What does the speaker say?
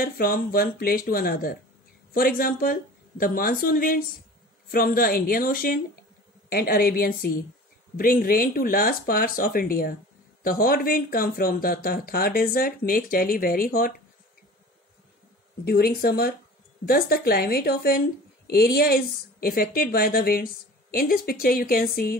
From one place to another. For example, the monsoon winds from the Indian Ocean and Arabian Sea bring rain to large parts of India. The hot wind come from the Thar Desert makes Delhi very hot during summer. Thus, the climate of an area is affected by the winds. In this picture, you can see